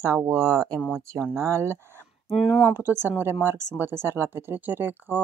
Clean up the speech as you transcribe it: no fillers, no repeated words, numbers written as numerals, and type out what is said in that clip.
Sau emoțional. Nu am putut să nu remarc sâmbătă seara la petrecere că